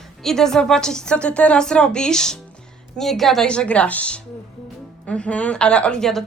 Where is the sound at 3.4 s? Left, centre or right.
Centre.